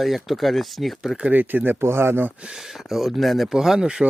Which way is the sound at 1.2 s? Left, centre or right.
Right.